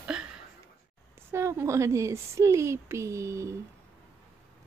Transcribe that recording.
Someone is sleepy.